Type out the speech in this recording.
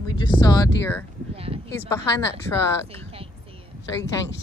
We just saw a deer. Yeah, he's behind that truck. So you can't see it. So you can't.